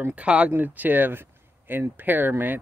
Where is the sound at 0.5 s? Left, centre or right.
Right.